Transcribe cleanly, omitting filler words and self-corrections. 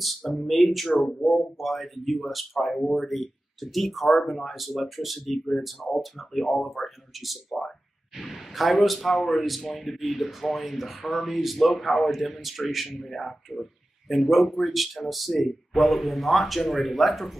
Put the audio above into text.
A major worldwide and U.S. priority to decarbonize electricity grids and ultimately all of our energy supply. Kairos Power is going to be deploying the Hermes low-power demonstration reactor in Oak Ridge, Tennessee. While it will not generate electrical